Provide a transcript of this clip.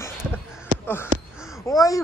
Why are you